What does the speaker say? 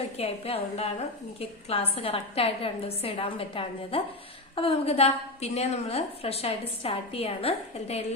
ഒക്കെ ആയിപ്പോയി. അതുകൊണ്ടാണ് എനിക്ക് ക്ലാസ് കറക്റ്റായിട്ട് 2 ദിവസം ഇടാൻ പറ്റാഞ്ഞത്. അപ്പോൾ നമുക്കിതാ പിന്നെ നമ്മൾ ഫ്രഷായിട്ട് സ്റ്റാർട്ട് ചെയ്യാണ്. എന്റെ.